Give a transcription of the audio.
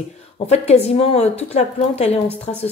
En fait, quasiment toute la plante, elle est en strass.